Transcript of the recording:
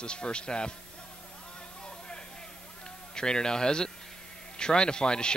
This first half. Trainer now has it, trying to find a shot.